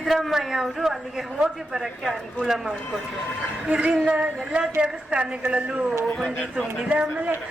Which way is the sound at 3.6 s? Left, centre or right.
Right.